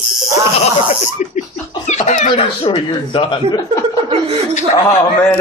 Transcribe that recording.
I'm pretty sure you're done. Oh, man.